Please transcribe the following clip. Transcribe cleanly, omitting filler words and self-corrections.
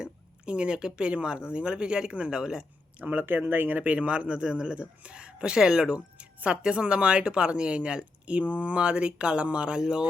ഇങ്ങനെയൊക്കെ പെരുമാറുന്നത്. നിങ്ങൾ വിചാരിക്കുന്നുണ്ടാവും അല്ലേ നമ്മളൊക്കെ എന്താ ഇങ്ങനെ പെരുമാറുന്നത് എന്നുള്ളത്. പക്ഷേ എല്ലായിടും സത്യസന്ധമായിട്ട് പറഞ്ഞു കഴിഞ്ഞാൽ ഇമ്മാതിരി കള്ളന്മാർ.